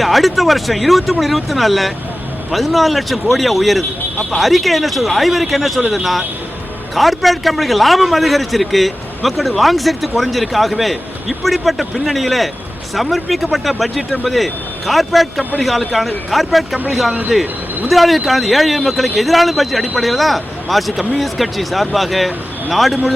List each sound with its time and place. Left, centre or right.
0.0 s a man's voice: centre